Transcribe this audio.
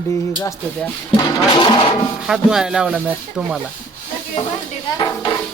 ही घासते त्या. हात धुवायला लावला मी तुम्हाला. सगळे भांडे घासून.